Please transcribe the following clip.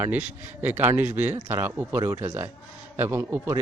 এই কার্নিশ বেয়ে তারা উপরে উঠে যায় এবং উপরে।